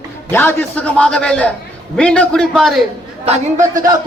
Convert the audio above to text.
வியாதி சுகமாகவே இல்லை. மீண்டும் குடிப்பாரு. தான் இன்பத்துக்காக.